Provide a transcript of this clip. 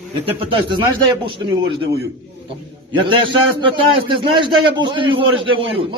Я тебе питаюсь, ти знаєш, де я був, що ти мені говориш, де воюю? Я тебе ще раз питаюсь, ти знаєш, де я був, що ти мені говориш, де воюю?